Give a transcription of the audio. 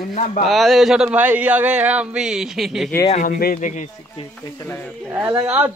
अरे छोटन भाई आ गए हैं हम भी। देखिए हम भी, देखिए कैसे लगा। लगाओ।